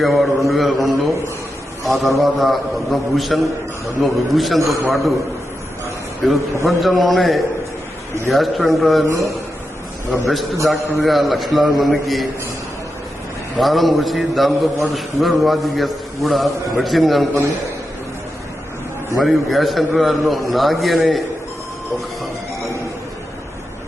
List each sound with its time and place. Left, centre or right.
0.0 s a man's voice: centre
6.2 s a man's voice: centre
9.0 s speech: right
10.1 s a man's voice: centre
13.6 s a man's voice: centre
19.1 s a man's voice: centre